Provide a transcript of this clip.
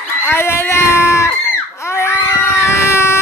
Ayan na! Ayan!